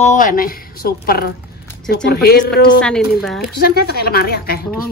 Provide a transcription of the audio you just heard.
Enek super Jajan hero. Pedes-pedesan ini, Mbak. Pedesan kayak lemari akeh. Oh.